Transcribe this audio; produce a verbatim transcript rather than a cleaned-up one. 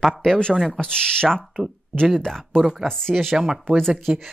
Papel já é um negócio chato de lidar. Burocracia já é uma coisa que